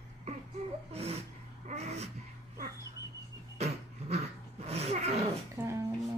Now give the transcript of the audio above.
Calma.